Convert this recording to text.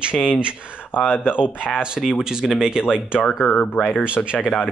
Change the opacity, which is going to make it like darker or brighter. So check it out.